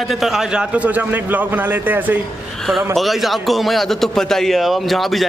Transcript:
तो आज रात को सोचा हमने एक ब्लॉग बना लेते हैं ऐसे ही थोड़ा। और गाइस आपको हमारी आदत तो पता ही है, अब हम जहाँ भी जाएंगे।